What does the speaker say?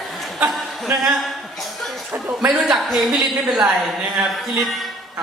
นะฮะ ไม่รู้จักเพลงพี่ฤทธิ์ไม่เป็นไรนะครับพี่ฤทธิ์